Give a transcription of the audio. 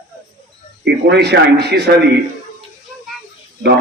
1980 साली.